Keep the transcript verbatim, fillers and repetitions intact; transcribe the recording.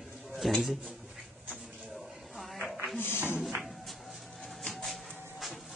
Kenzie? Hi.